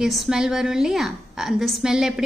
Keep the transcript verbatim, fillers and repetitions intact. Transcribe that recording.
Smell வரும் இல்லையா? அந்த ஸ்மெல் எப்படி?